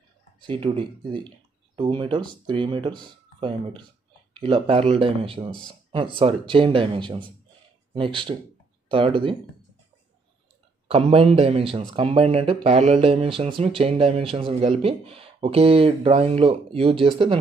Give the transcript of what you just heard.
C to D ఇది 2 meters, 3 meters, 5 meters, ఇలా parallel dimensions, sorry, chain dimensions. Next థర్డ్ది combined dimensions. Combined అంటే parallel డైమెన్షన్స్ను chain డైమెన్షన్స్ని కలిపి ఒకే డ్రాయింగ్లో use చేస్తే దాన్ని.